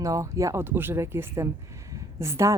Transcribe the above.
No, ja od używek jestem z dala.